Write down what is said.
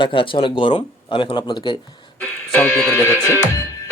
রাখা আছে, অনেক গরম। আমি এখন আপনাদেরকে সাউন্ড প্লে করে দেখাচ্ছি।